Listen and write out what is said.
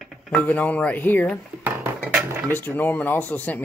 Moving on right here, Mr. Norman also sent me